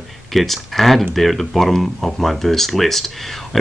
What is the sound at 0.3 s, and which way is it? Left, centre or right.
Speech, centre.